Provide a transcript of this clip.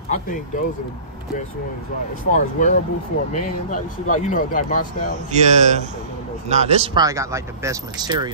I think those are the best ones, like as far as wearable for a man, like shit, like you know, like my style. Yeah. Nah, this probably got like the best material.